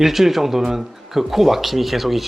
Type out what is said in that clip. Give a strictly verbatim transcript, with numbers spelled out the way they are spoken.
일주일 정도는 그 코 막힘이 계속.